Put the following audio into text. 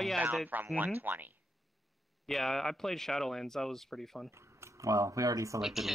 Yeah, down from 120. Yeah, I played Shadowlands. That was pretty fun. Well, we already selected.